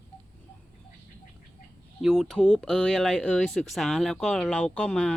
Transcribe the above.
YouTube เอยอะไรเอยศึกษาแล้วก็เราก็มา